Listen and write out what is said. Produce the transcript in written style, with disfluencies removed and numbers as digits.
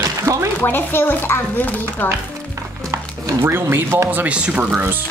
Call me? What if it was real meatballs? Real meatballs? That'd be super gross.